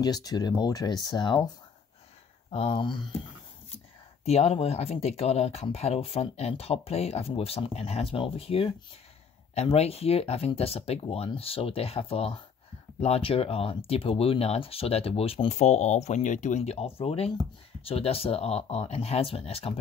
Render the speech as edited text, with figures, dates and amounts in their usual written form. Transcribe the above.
Just to the motor itself. The other one, I think they got a compatible front and top plate, I think with some enhancement over here. And right here, I think that's a big one. So they have a larger, deeper wheel nut so that the wheels won't fall off when you're doing the off-roading. So that's a enhancement as compared.